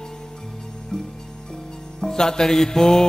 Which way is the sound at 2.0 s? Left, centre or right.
Left.